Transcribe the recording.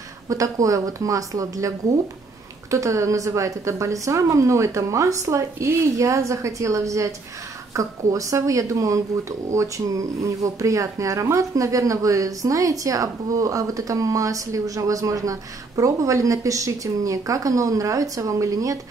Вот такое вот масло для губ. Кто-то называет это бальзамом, но это масло. И я захотела взять кокосовый. Я думаю, он будет очень, у него приятный аромат. Наверное, вы знаете о вот этом масле, уже, возможно, пробовали. Напишите мне, как оно нравится вам или нет.